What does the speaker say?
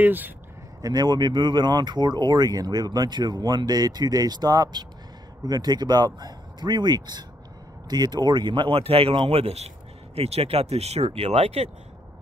And then we'll be moving on toward Oregon. We have a bunch of 1-day, 2-day stops. We're going to take about 3 weeks to get to Oregon. You might want to tag along with us. Hey, check out this shirt. Do you like it?